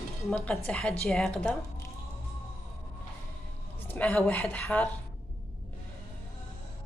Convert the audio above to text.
المرقه تاعها تجي عاقده. زدت معاها واحد حار.